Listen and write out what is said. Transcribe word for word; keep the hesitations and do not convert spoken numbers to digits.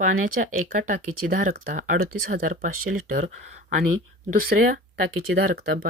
पाण्याच्या एका टाकीची धारकता अडतीस हजार पाचशे लिटर आणि दुसऱ्या टाकीची धारकता.